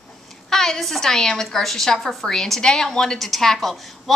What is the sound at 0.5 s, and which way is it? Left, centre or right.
A woman's voice, centre.